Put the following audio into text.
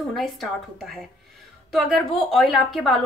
होना स्टार्ट होता है। तो अगर वो ऑयल आपके बालों